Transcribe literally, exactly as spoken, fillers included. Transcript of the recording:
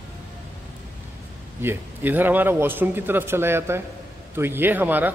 ये इधर हमारा वॉशरूम की तरफ चला जाता है। तो ये हमारा।